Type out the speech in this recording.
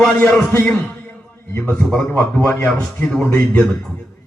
Advani arrest ചെയ്യും. EMS പറഞ്ഞു, Advani arrest ചെയ്തുകൊണ്ട് ഇന്ത്യ നിൽക്കും.